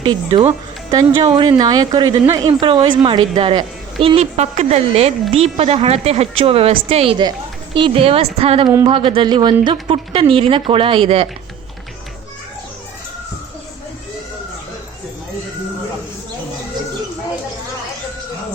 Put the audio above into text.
ಕಟ್ಟಿದ್ದು. ತಂಜಾವೂರಿನ ನಾಯಕರು ಇದನ್ನು ಇಂಪ್ರೊವೈಸ್ ಮಾಡಿದ್ದಾರೆ. ಇಲ್ಲಿ ಪಕ್ಕದಲ್ಲೇ ದೀಪದ ಹಣತೆ ಹಚ್ಚುವ ವ್ಯವಸ್ಥೆ ಇದೆ. ಈ ದೇವಸ್ಥಾನದ ಮುಂಭಾಗದಲ್ಲಿ ಒಂದು ಪುಟ್ಟ ನೀರಿನ ಕೊಳ ಇದೆ.